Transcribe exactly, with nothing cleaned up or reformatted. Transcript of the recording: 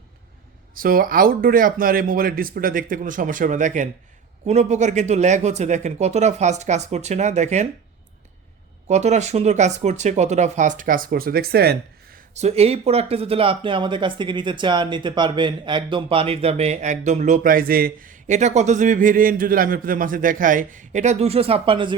So আউটডোরে আপনার এই মোবাইলের ডিসপ্লেটা দেখতে কোনো সমস্যা হবে না। দেখেন কোনো প্রকার কিন্তু ল্যাগ হচ্ছে, দেখেন কতটা ফাস্ট কাজ করছে না, দেখেন কতটা সুন্দর কাজ করছে, কতটা ফাস্ট কাজ করছে, দেখছেন? সো এই প্রোডাক্টটা যদি আপনি আমাদের কাছ থেকে নিতে চান, নিতে পারবেন একদম পানির দামে, একদম লো প্রাইজে। এটা কত জিবি ভেরিয়েন্ট যদি আমি আপনাদের মাঝে দেখাই, এটা দুশো ছাপ্পান্ন জিবি।